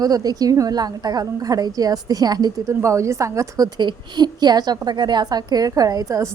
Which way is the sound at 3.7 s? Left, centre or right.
Right.